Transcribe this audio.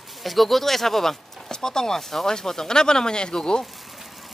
Es gogo tuh es apa, Bang? Es potong, Mas. Oh, es potong. Kenapa namanya es gogo?